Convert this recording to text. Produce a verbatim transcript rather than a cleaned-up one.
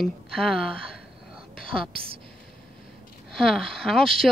Ah, pups. Huh, I'll show.